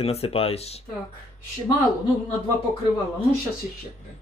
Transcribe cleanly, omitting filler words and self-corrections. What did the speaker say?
Насипаєш. Так, ще мало, ну на два покривала. Ну, зараз іще.